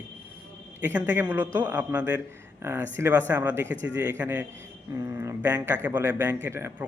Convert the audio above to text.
এখান থেকে মূলত আপনাদের সিলেবাসে আমরা দেখেছি যে এখানে ব্যাংক কাকে বলে, ব্যাংকের।